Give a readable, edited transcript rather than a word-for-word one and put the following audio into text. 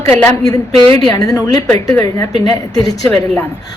എല്ലാം ഇതിന് പേടിയാണ്, ഇതിനുള്ളിൽ പെട്ട് കഴിഞ്ഞാൽ പിന്നെ തിരിച്ചു വരില്ല എന്ന്.